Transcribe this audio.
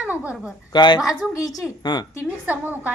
मग बरोबर. काय? भाजून घ्यायची. ती मिक्सर मधून.